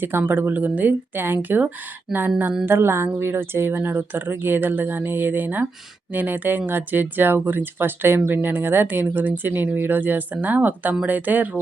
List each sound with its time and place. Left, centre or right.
0.0 s a woman's voice: right